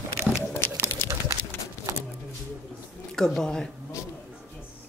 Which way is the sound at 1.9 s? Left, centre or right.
Right.